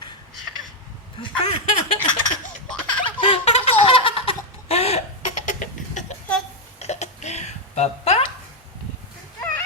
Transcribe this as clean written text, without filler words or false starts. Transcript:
Papa.